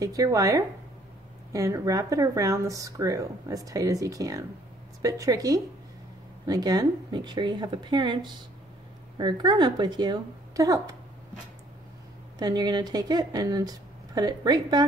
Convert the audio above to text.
Take your wire and wrap it around the screw as tight as you can. It's a bit tricky. And again, make sure you have a parent or a grown-up with you to help. Then you're going to take it and put it right back.